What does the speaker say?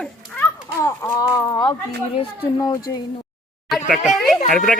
గీరేస్తున్నావు Jain. అర్పితక్క.